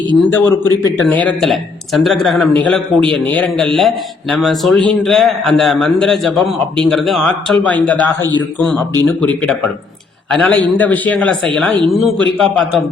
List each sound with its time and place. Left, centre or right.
0.3 s a man's voice: centre